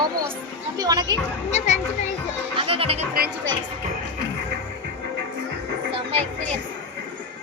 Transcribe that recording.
மோமோஸ். தம்பி, உனக்கு? இங்க ஃப்ரெஞ்ச் ஃப்ரைஸ். அங்கே கடைங்க ஃப்ரெஞ்ச் ஃப்ரைஸ். செம்ம எக்ஸ்பீரியன்ஸ்.